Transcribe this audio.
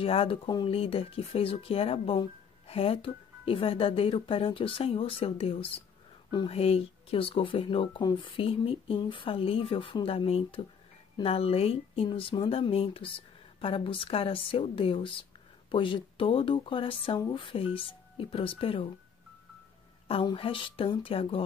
Com um líder que fez o que era bom, reto e verdadeiro perante o Senhor seu Deus. Um rei que os governou com um firme e infalível fundamento, na lei e nos mandamentos, para buscar a seu Deus, pois de todo o coração o fez e prosperou. Há um restante agora.